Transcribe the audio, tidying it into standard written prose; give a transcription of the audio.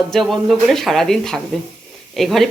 দরজা বন্ধ করে সারাদিন থাকবে এই ঘরে।